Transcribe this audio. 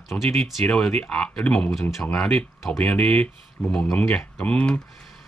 總之啲字咧會有啲啞，有啲朦朦重重啊，啲圖片有啲朦朦咁嘅，咁。